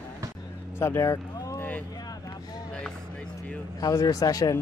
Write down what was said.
What's up, Derek? Hey, nice view. How was your session?